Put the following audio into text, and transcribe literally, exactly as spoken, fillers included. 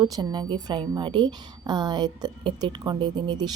ಚೆನ್ನಾಗಿ ಫ್ರೈ ಮಾಡಿ ಎತ್ತು ಎತ್ತಿಟ್ಕೊಂಡಿದ್ದೀನಿ. ಇದಿಷ್ಟು.